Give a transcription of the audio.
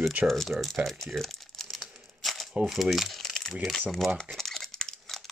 The Charizard pack here. Hopefully we get some luck.